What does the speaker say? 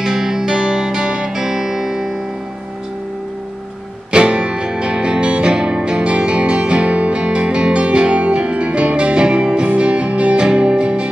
(no speech)